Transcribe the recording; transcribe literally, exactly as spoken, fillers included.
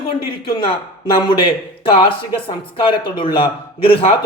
കൊണ്ടിരിക്കുന്ന നമ്മുടെ കാർഷിക സംസ്കാരത്തോടുള്ള ഗൃഹാ.